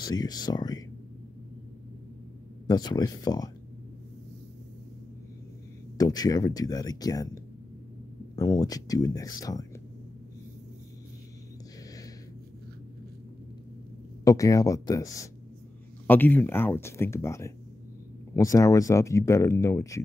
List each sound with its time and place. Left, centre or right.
0.0 s speech: centre
2.6 s speech: centre
5.9 s speech: centre
8.4 s speech: centre
14.2 s speech: centre